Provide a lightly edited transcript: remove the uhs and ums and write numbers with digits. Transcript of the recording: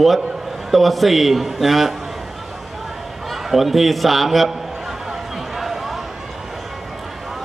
ตัว4นะฮะ คนที่3ครับ